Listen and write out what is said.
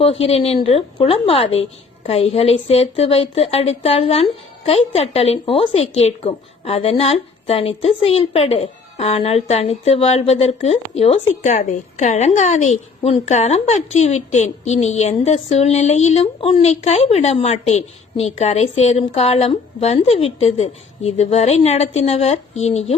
போகிறேன் என்று புலம்பாதே. கைகளை சேர்த்து வைத்து அடித்தால்தான் கைத்தட்டலின் ஓசை கேட்கும். அதனால் தனித்து செயல்படு. ஆனால் தனித்து வாழ்வதற்கு யோசிக்காதே. கலங்காதே. உன் கரம் பற்றி விட்டேன். இனி எந்த சூழ்நிலையிலும் உன்னை கைவிட மாட்டேன். நீ கரை சேரும் காலம் வந்துவிட்டது. இதுவரை நடத்தினவர் இனியும்.